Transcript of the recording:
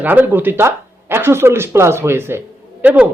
রানের গতিটা 140 প্লাস হয়েছে এবং।